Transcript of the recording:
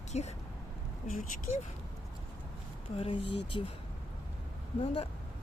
Таких жучків, паразитів. Надо.